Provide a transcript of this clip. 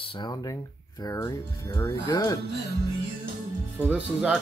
Sounding very, very good. So this is